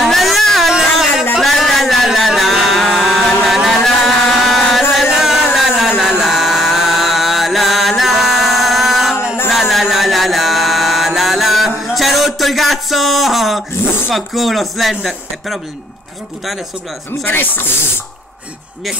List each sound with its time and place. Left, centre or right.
0.0 s cat: centre
0.7 s music: centre
1.4 s a sound: centre
9.5 s mantra: centre
13.8 s a sound: left
14.1 s speech: centre
17.3 s speech: left